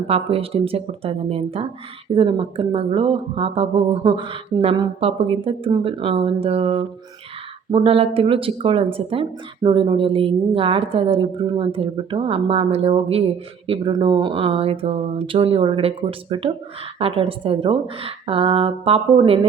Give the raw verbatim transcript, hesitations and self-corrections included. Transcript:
ಪಾಪು ಎಷ್ಟು ಹಿಂಸೆ ಕೊಡ್ತಾ ಇದ್ದಾನೆ ಅಂತ. ಇದು ನಮ್ಮ ಅಕ್ಕನ ಮಗಳು. ಆ ಪಾಪು ನಮ್ಮ ಪಾಪುಗಿಂತ ತುಂಬ ಒಂದು ಮೂರ್ನಾಲ್ಕು ತಿಂಗಳು ಚಿಕ್ಕವಳು ಅನಿಸುತ್ತೆ. ನೋಡಿ ನೋಡಿ ಅಲ್ಲಿ ಹೆಂಗೆ ಆಡ್ತಾ ಇದ್ದಾರೆ ಇಬ್ಬರೂ ಅಂತ ಹೇಳ್ಬಿಟ್ಟು ಅಮ್ಮ ಆಮೇಲೆ ಹೋಗಿ ಇಬ್ಬರೂ ಇದು ಜೋಲಿ ಒಳಗಡೆ ಕೂರಿಸ್ಬಿಟ್ಟು ಆಟ ಆಡಿಸ್ತಾಯಿದ್ರು. ಪಾಪು ನಿನ್ನೆ.